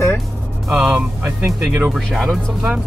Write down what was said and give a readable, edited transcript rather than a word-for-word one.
I think they get overshadowed sometimes.